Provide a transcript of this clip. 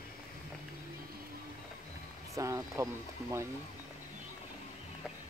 ផ្សារធំថ្មី។